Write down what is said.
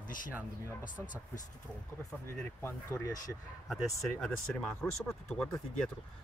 Avvicinandomi abbastanza a questo tronco per farvi vedere quanto riesce ad essere macro, e soprattutto guardate dietro.